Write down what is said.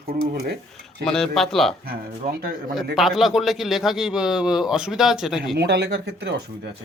সরু হলে মানে পাতলা। হ্যাঁ, রংটা মানে পাতলা করলে কি লেখা কি অসুবিধা আছে নাকি? মোটা লেখার ক্ষেত্রে অসুবিধা আছে।